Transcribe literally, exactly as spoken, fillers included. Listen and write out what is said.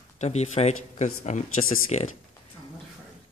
Don't be afraid, because I'm just as scared. I'm not afraid.